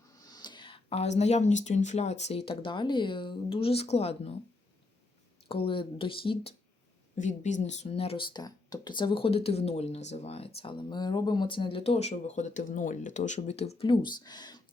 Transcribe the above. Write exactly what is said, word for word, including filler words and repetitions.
А з наявністю інфляції і так далі дуже складно, коли дохід від бізнесу не росте. Тобто це виходити в ноль називається. Але ми робимо це не для того, щоб виходити в ноль, для того, щоб йти в плюс.